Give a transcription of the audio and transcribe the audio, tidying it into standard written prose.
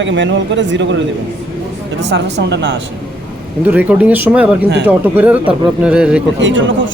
Manual করে zero করে দেবেন, যাতে সারফেস সাউন্ডটা না আসে। কিন্তু রেকর্ডিংয়ের সময় আবার কিন্তু এটা অটো করে তারপর আপনার রেকর্ড। এই জন্য খুব।